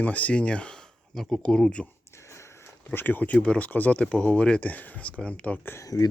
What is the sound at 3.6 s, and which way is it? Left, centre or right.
Speech, left.